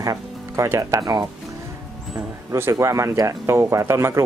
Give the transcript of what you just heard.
ครับก็จะตัดออก รู้สึกว่ามันจะโตกว่าต้นมะกรูด